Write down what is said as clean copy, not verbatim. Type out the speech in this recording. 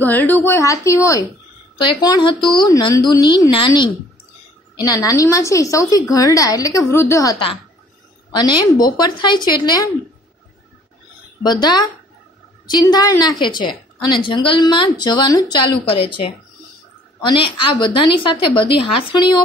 ઘરડું કોઈ હાથી હોય તો એ કોણ હતું? નંદુની નાની. એના નાનીમાં છે એ સૌથી ઘરડા એટલે કે વૃદ્ધ હતા. અને બપોર થાય છે એટલે બધા ચિંધાળ નાખે છે અને જંગલમાં જવાનું ચાલુ કરે છે અને આ બધાની સાથે બધી હાથણીઓ.